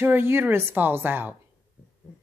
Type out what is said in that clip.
Till her uterus falls out.